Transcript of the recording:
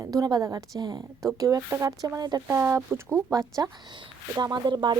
ধনে পাতা কাটছে, হ্যাঁ। তো কেউ একটা কাটছে, মানে এটা একটা পুচকু বাচ্চা। এটা আমাদের বাড়ি।